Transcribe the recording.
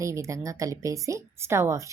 ఈ విధంగా కలిపేసి స్టవ్ ఆఫ్.